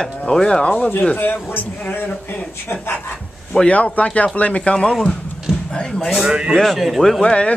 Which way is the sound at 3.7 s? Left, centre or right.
Left.